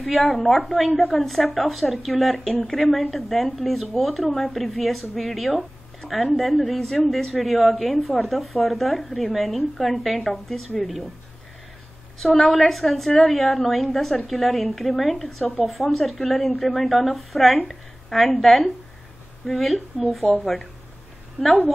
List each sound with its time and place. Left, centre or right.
0.0 s a woman's voice: centre
12.2 s a woman's voice: centre